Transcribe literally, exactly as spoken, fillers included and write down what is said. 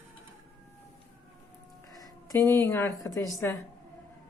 Deneyin arkadaşlar.